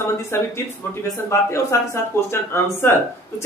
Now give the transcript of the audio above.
संबंधी सभी tips, motivation बातें और साथ ही साथ क्वेश्चन आंसर। तो।